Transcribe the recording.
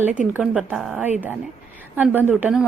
ಅಲ್ಲೇ ತಿನ್ಕೊಂಡು ಬರ್ತಾ ಇದ್ದಾನೆ. ನಾನು ಬಂದು ಊಟನೂ.